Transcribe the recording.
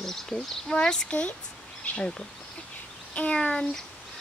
Roller skates. And.